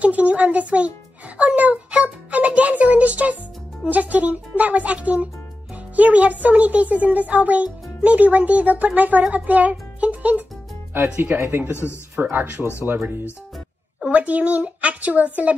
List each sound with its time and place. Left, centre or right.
0.0 s a child's voice: right
11.3 s speech: right
12.2 s a child's voice: right
14.1 s a child's voice: right